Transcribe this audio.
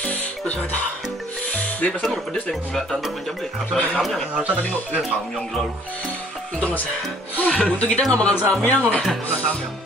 Terus banget. Jadi pesan nggak pedes dan nggak tanpa mencabai. Harusnya samyang ya. Harusnya tadi nggak ya samyang gila lu. Untung mas. Untung kita nggak makan samyang loh. Makan samyang.